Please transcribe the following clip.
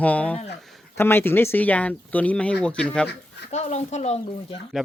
นั่นแหละ ทำไมถึงได้ซื้อยาตัวนี้มาให้วัวกินครับ ก็ลองทดลองดูจ้ะ แล้ว